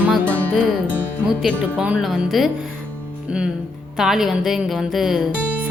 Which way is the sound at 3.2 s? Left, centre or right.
Centre.